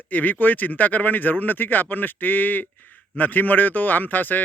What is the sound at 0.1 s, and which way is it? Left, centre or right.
Speech, left.